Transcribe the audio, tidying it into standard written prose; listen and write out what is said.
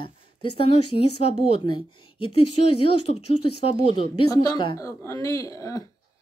Ты становишься несвободной. И ты все сделал, чтобы чувствовать свободу без Потом мужика. Они.